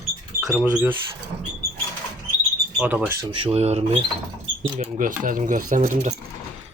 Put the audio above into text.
Kırmızı göz. O da başlamış yuva örmeye. Bilmiyorum gösterdim göstermedim de.